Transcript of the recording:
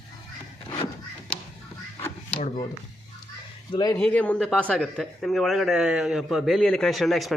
ನೋಡ್ಬೋದು. ಇದು ಲೈನ್ ಹೀಗೆ ಮುಂದೆ ಪಾಸ್ ಆಗುತ್ತೆ. ನಿಮಗೆ ಒಳಗಡೆ ಬೇಲಿಯಲ್ಲಿ ಕನೆಕ್ಷನ್ ಎಕ್ಸ್ಪ್ಲೇನ್.